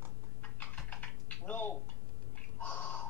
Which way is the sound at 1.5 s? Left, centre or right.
Left.